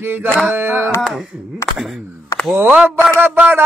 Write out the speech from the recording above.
हो बड़ा बड़ा।